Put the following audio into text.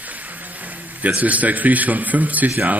Jetzt ist der Krieg schon 50 Jahre.